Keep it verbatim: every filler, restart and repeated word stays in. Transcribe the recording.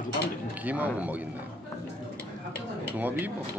김하고 막 있네. 중화비빔밥도.